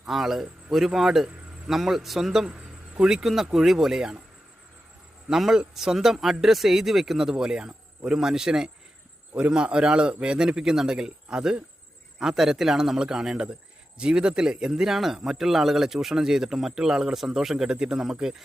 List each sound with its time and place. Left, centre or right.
0.0 s a man's voice: centre
5.3 s a man's voice: centre